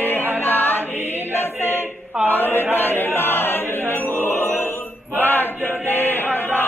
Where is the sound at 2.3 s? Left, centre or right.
Left.